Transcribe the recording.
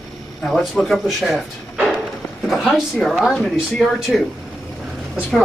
Now let's look up the shaft. Get the High CR iMini CR2. Let's put